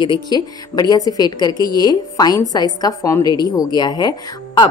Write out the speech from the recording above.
ये देखिए बढ़िया से फेंट करके ये फाइन साइज का फॉर्म रेडी हो गया है। अब।